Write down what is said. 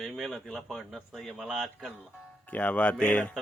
मेहनतीला फळ नसतं हे मला आज कळलं. क्या बात आहे. मेहनत.